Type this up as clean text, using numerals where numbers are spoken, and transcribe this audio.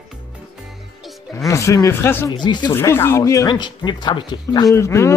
Das will mir fressen? Du siehst so lecker aus. Mensch, jetzt hab ich dich. Ja.